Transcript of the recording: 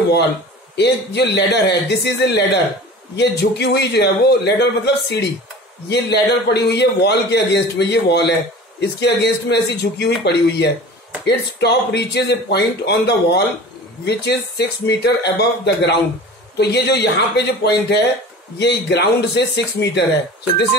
Wall. एक जो ladder है, this is a ladder, ये झुकी हुई जो है वो लेडर मतलब सीढ़ी, ये लेडर पड़ी हुई है वॉल के अगेंस्ट में, ये वॉल है, इसके अगेंस्ट में ऐसी झुकी हुई पड़ी हुई है। Its top reaches a point on the wall which is 6 metre above the ground. तो ये जो यहाँ पे जो पॉइंट है ये ग्राउंड से 6 मीटर है। So this